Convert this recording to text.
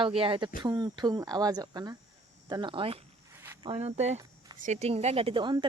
ᱜᱮᱭᱟ, ᱦᱚᱭᱛᱳ ᱴᱷᱩᱝ ᱴᱷᱩᱝ ᱟᱣᱟᱡᱚᱜ ᱠᱟᱱᱟ᱾ ᱛᱚ ᱱᱚᱜᱼᱚᱭ ᱱᱚᱛᱮ ᱥᱮᱴᱤᱝ ᱫᱟ, ᱜᱟᱹᱰᱤ ᱫᱚ ᱚᱱᱛᱮ᱾